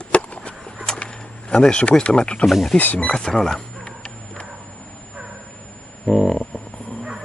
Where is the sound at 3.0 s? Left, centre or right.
Centre.